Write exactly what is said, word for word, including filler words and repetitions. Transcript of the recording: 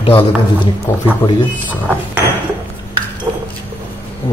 डाल देते हैं जितनी कॉफ़ी पड़ी है सारी।